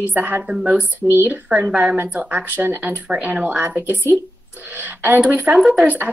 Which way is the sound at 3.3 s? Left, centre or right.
Right.